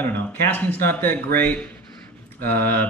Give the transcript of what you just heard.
I don't know. Casting's not that great.